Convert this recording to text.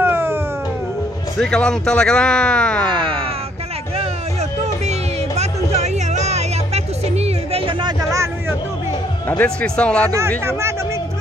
Siga lá no Telegram. Telegram, YouTube, bota um joinha lá e aperta o sininho e veja nós lá no YouTube. Na descrição lá do vídeo. Domingos.